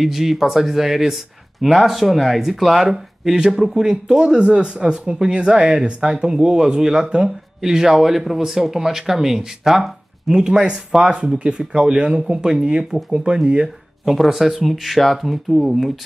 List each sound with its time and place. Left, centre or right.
0.0 s speech: centre; by 13.7 s right
14.0 s speech: centre